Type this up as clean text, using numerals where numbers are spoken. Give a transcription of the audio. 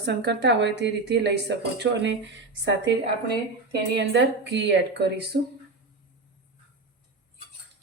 પસંદ કરતા હોય તે રીતે લઈ શકો છો. અને સાથે આપણે તેની અંદર ઘી એડ કરીશું.